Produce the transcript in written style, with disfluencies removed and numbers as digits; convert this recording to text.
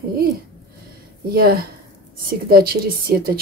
И я всегда через сеточку.